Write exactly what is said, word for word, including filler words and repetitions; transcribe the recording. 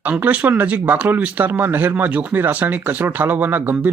અંકલેશ્વર નજીક બાકરોલ વિસ્તારમાં નહેરમાં જોખમી રાસાયણિક કચરો ઠાલવવાના ગંભીર.